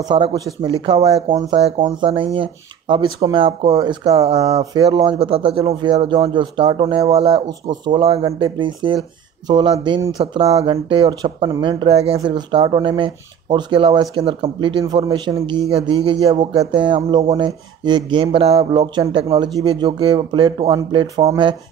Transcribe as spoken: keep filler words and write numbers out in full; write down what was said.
सारा कुछ इसमें लिखा हुआ है, कौन सा है कौन सा नहीं है। अब इसको मैं आपको इसका फेयर लॉन्च बताता चलूँ। फेयर लॉन्च जो स्टार्ट होने वाला है उसको सोलह घंटे प्री सेल, सोलह दिन सत्रह घंटे और छप्पन मिनट रह गए हैं सिर्फ स्टार्ट होने में। और उसके अलावा इसके अंदर कंप्लीट इन्फॉर्मेशन दी गई है। वो कहते हैं हम लोगों ने ये गेम बनाया ब्लॉकचेन टेक्नोलॉजी भी, जो कि play to earn platform है।